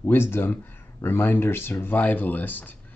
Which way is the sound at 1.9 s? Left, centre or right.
Left.